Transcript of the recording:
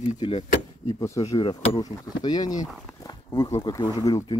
Водителя и пассажира в хорошем состоянии. Выхлоп, как я уже говорил,